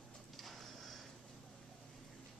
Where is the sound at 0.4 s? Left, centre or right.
Centre.